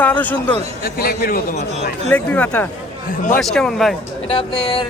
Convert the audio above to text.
আরো সুন্দর। ফ্লেকভির মতো মাথা ভাই। ফ্লেকভি মাথা। বয়স কেমন ভাই? এটা আপনার